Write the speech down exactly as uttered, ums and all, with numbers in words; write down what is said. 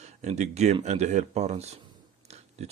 In the game and the hair patterns.